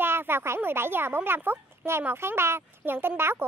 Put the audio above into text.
Vào khoảng 17 giờ 45 phút ngày 1 tháng 3, nhận tin báo của.